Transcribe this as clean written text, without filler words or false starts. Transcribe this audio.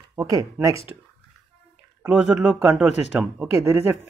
Okay, next, closed loop control system. Okay, there is a